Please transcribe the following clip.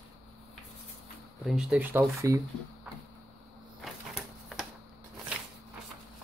Pra gente testar o fio.